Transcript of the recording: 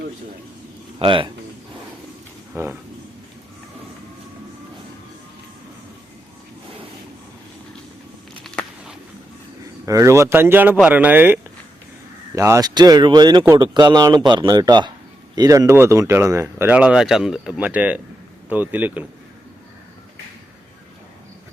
അതെ, ആ. 75ആണ് പറയണത്. ലാസ്റ്റ് 70-ന് കൊടുക്കാന്നാണ് പറഞ്ഞത് കേട്ടോ. ഈ രണ്ട് പോത്ത് കുട്ടികളെന്നെ. ഒരാളതാ ചന്ത മറ്റേ തൊഴുത്തിൽ നിൽക്കണ്.